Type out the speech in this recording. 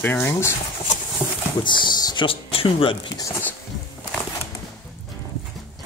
Bearings with just two red pieces.